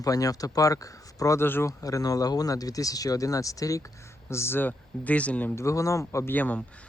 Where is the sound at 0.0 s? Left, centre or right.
Centre.